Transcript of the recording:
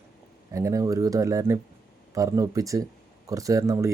അങ്ങനെ ഒരുവിധം എല്ലാവരെയും പറഞ്ഞൊപ്പിച്ച് കുറച്ച് നേരം നമ്മൾ.